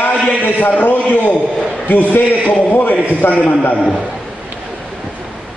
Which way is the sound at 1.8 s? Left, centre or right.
Left.